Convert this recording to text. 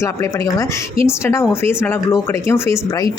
Apply பண்ணிக்கோங்க. இன்ஸ்டண்ட்டாக உங்கள் ஃபேஸ் நல்லா க்ளோ கிடைக்கும், ஃபேஸ் பிரைட்.